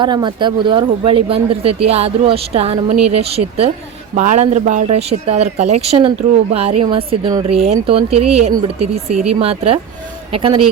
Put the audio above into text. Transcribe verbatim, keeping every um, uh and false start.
ಮತ್ತು ಬುಧವಾರ ಹುಬ್ಬಳ್ಳಿ ಬಂದಿರ್ತೈತಿ, ಆದರೂ ಅಷ್ಟು ಆ ನಮೂನಿ ರಶ್ ಇತ್ತು. ಭಾಳ ಅಂದ್ರೆ ಭಾಳ ರಶ್ ಇತ್ತು. ಅದ್ರ ಕಲೆಕ್ಷನ್ ಅಂತೂ ಭಾರಿ ಮಸ್ತ್ ಇದ್ದು ನೋಡ್ರಿ. ಏನು ತೊಗೊಂತೀರಿ, ಏನು ಬಿಡ್ತೀರಿ ಸೀರೆ ಮಾತ್ರ. ಯಾಕಂದ್ರೆ.